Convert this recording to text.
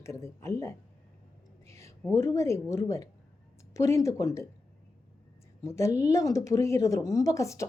இருக்கிறது அல்ல. ஒருவரை ஒருவர் புரிந்து கொண்டு, முதல்ல வந்து புரிகிறது ரொம்ப கஷ்டம்.